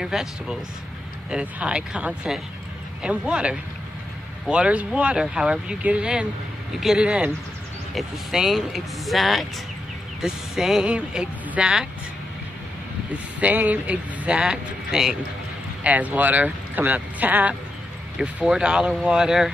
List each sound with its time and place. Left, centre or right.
0.0 s speech: centre
13.4 s speech: centre
15.8 s speech: centre